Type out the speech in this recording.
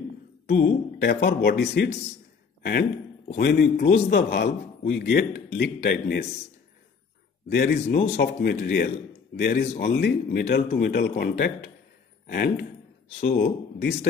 Two taper body seats, and when we close the valve we get leak tightness. There is no soft material, there is only metal to metal contact, and so this